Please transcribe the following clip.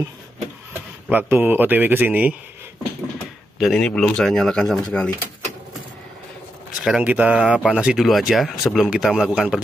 Waktu OTW ke sini, dan ini belum saya nyalakan sama sekali. Sekarang kita panasi dulu aja sebelum kita melakukan perjalanan.